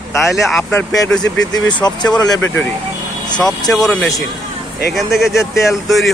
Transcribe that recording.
তাহলে আপনার পেট হচ্ছে পৃথিবীর সবচেয়ে বড় ল্যাবরেটরি, সবচেয়ে বড় মেশিন। এখান থেকে যে তেল তৈরি।